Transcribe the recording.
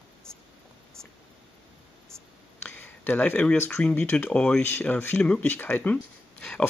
Der Live Area Screen bietet euch viele Möglichkeiten. Auf